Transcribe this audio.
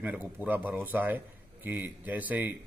मेरे को पूरा भरोसा है कि जैसे ही।